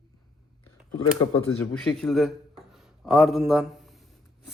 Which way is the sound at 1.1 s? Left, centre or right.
Centre.